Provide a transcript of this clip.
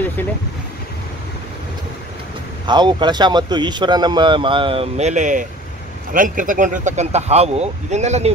ಶಿಲೆ ಹಾವು ಕಳಶ ಮತ್ತು ಈಶ್ವರನ ಮೇಲೆ ಅಲಂಕೃತಗೊಂಡಿರ್ತಕ್ಕಂಥ ಹಾವು, ಇದನ್ನೆಲ್ಲ ನೀವು.